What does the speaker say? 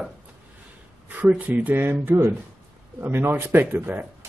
Pretty damn good. I mean, I expected that.